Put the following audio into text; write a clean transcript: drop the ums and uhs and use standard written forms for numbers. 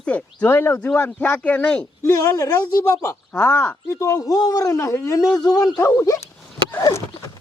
છે, જોઈ લઉં જુવાન થયા કે નહીં. લે હાલ રવજી બાપા. હા. એ તો 100 વર્ષના હે, એને જુવાન થવું છે.